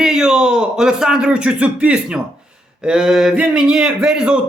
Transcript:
Олександровичу цю пісню. Він мені вирізав.